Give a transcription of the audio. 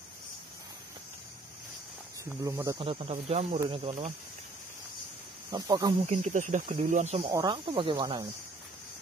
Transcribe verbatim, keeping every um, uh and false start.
Belum ada tanda-tanda jamur ini teman-teman. Apakah mungkin kita sudah keduluan sama orang atau bagaimana ini?